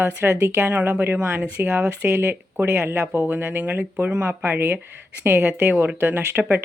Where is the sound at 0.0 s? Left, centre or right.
Right.